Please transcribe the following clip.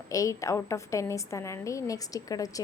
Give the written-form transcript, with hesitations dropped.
8 out of 10 ఇస్తానండి. Next ఇక్కడ వచ్చి.